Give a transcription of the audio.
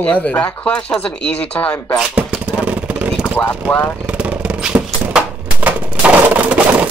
If Backlash has an easy time battling, does it have an easy claplash?